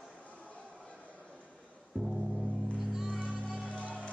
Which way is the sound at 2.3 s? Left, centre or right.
Centre.